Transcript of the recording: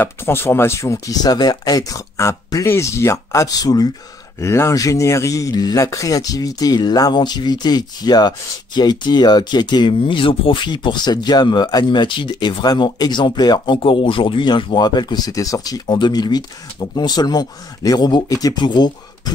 La transformation qui s'avère être un plaisir absolu. L'ingénierie, la créativité, l'inventivité qui a été mise au profit pour cette gamme Animated est vraiment exemplaire encore aujourd'hui, hein. Je vous rappelle que c'était sorti en 2008. Donc non seulement les robots étaient plus gros, plus